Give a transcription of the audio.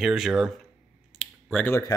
Here's your regular